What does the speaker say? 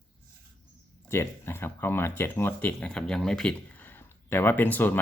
7นะครับเข้ามา 7 งวดติดนะครับยังไม่ผิด แต่ว่าเป็นสูตร